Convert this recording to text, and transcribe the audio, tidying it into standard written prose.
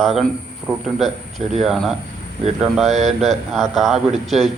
Dragon ഫ്രൂട്ടിന്റെ ചെടിയാണ്. വീട്ടിലുണ്ടായതിന്റെ ആ കാ പിടിച്ച്.